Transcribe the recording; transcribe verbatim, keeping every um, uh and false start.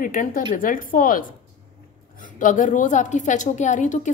Return the result false. तो अगर रोज आपकी फेच होके आ रही है तो किस